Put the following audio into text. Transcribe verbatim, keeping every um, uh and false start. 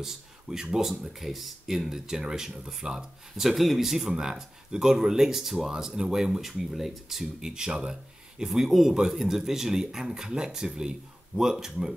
Which wasn't the case in the generation of the flood. And so clearly we see from that that God relates to us in a way in which we relate to each other. If we all, both individually and collectively, work to promote